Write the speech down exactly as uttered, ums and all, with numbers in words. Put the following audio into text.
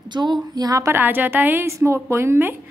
जो यहाँ पर आ जाता है इस पोइम में।